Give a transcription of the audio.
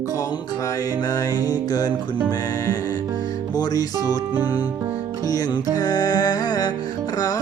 ของใครไหนเกินคุณแม่ บริสุทธิ์ เที่ยงแท้รัก